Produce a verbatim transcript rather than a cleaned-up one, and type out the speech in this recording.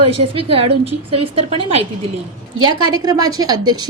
यशस्वी खेळाडूंची सविस्तरपणे माहिती दिली. या कार्यक्रमाचे अध्यक्ष.